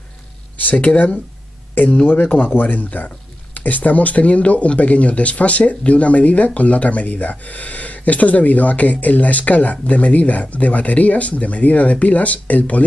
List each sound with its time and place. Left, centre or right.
0.6 s speech: left
2.0 s speech: left